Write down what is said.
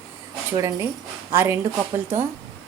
చూడండి, ఆ 2 కప్పులతో.